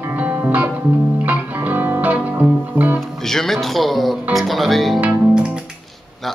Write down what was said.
Je vais mettre ce qu'on avait.